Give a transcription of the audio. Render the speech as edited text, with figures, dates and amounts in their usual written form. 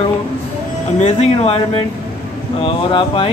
Amazing environment और आप आएँ।